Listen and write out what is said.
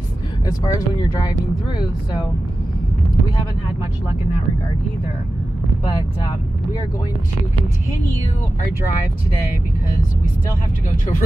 As far as when you're driving through, so we haven't had much luck in that regard either. But we are going to continue our drive today because we still have to go to a